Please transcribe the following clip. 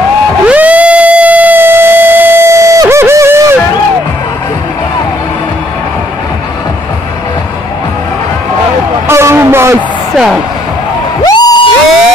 Oh my fuck!